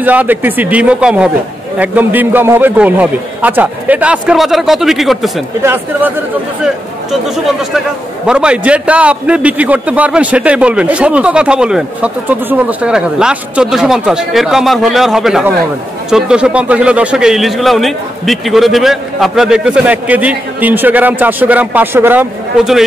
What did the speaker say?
যা দেখতেছি ডিমও কম হবে, একদম ডিম কম হবে, গোল হবে। আচ্ছা, এটা আজকের বাজারে কত বিক্রি করতেছেন? এটা আজকের বাজারে চলতেছে 1450 টাকা। বড় ভাই, যেটা আপনি বিক্রি করতে পারবেন সেটাই বলবেন, সত্য কথা বলবেন। সত্য 1450 টাকা রাখা যাবে। লাস্ট 1450, এরকম আর হলে আর হবে না। 1450 হলে দর্শক এই ইলিশগুলো উনি বিক্রি করে দিবে। আপনারা দেখতেছেন 1 কেজি 300 গ্রাম, 400 গ্রাম, 500 গ্রাম ওজন।